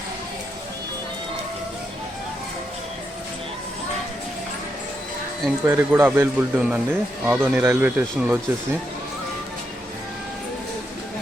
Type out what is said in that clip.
Enquiry కూడా availability ఉందండి Adoni railway స్టేషన్లో వచ్చేసి.